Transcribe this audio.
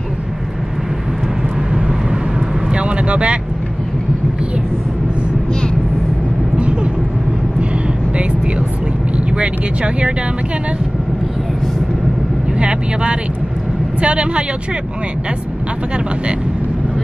Y'all want to go back? Yes. Yes. They still sleeping. You ready to get your hair done, McKenna? Yes. You happy about it? Tell them how your trip went. I forgot about that.